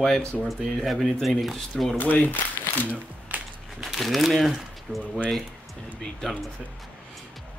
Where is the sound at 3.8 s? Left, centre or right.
Centre.